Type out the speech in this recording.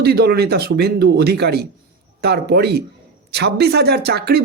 দলনেতা শুভেন্দু অধিকারী। তারপরই 26,000 চাকরি।